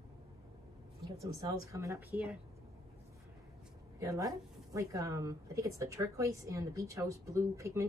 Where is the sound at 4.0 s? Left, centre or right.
Centre.